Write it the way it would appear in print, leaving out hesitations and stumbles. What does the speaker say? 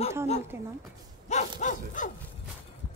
Tunnel tena.